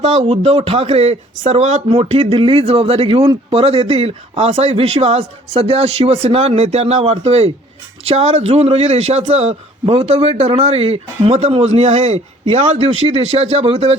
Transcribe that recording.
आता उद्धव ठाकरे सर्वात मोठी दिल्ली जबाबदारी घेऊन परत येतील, असाही विश्वास सध्या शिवसेना नेत्यांना वाटतोय. 4 जून रोजी देशाचं भवितव्य ठरणारी मतमोजणी आहे. याच दिवशी देशाच्या भवितव्याच्या.